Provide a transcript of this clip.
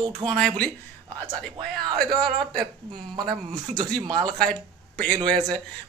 উঠোৱা নাই বুলি। জানিবই আৰু এইটো আৰু মানে যদি মাল খাই পেল হৈ আছে।